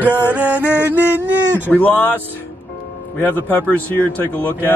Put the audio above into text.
We lost. We have the peppers here. Take a look at.